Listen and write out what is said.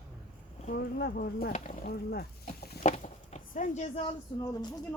Horla horla horla. Sen cezalısın oğlum. Bugün.